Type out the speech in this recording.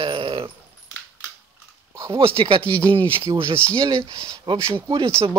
Хвостик от единички уже съели. В общем, курица.